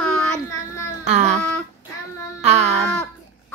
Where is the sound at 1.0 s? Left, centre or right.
Right.